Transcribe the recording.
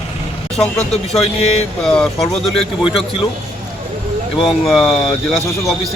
সংক্রান্ত বিষয় নিয়ে সর্বদলীয় একটি বৈঠক ছিল এবং জেলা শাসক অফিস।